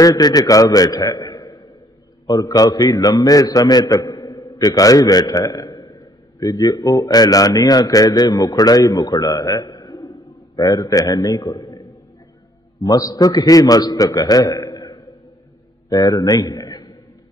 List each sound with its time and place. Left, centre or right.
0.0 s a man's voice: left
9.6 s a sound: left
12.8 s a man's voice: left